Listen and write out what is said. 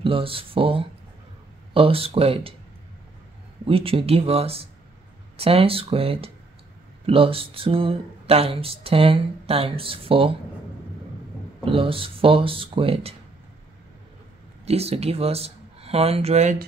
Plus 4 all squared, which will give us 10 squared plus 2 times 10 times 4 plus 4 squared. This will give us 100.